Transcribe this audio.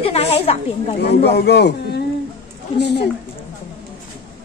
Go, go, go.